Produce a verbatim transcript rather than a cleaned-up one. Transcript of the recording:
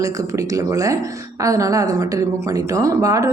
பிடிக்கல போல், அதனால் அதை மட்டும் ரிமூவ் பண்ணிட்டோம். பார்டர்.